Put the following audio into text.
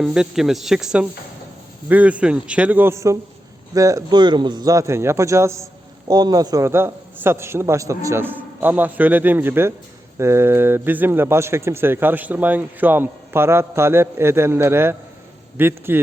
Bitkimiz çıksın, büyüsün, çelik olsun ve duyurumuzu zaten yapacağız. Ondan sonra da satışını başlatacağız. Ama söylediğim gibi bizimle başka kimseyi karıştırmayın. Şu an para talep edenlere bitkiyi